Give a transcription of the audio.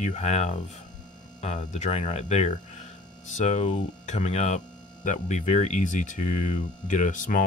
You have the drain right there. So coming up, that will be very easy to get a small